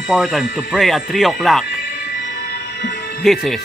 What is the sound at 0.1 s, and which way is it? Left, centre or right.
Speech, centre.